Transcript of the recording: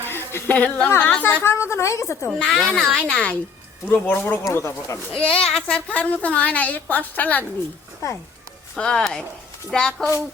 লম্বা আচার খাওয়ার মতন হয়ে গেছে তো? না না, হয় নাই। পুরো বড় বড় করবো, তারপর কাটবো। এ আচার খাওয়ার মতন হয় না, এ কষ্ট লাগবে। তাই? হয়, দেখো।